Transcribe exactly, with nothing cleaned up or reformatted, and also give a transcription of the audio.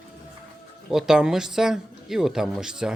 Отам мишця і отам мишця.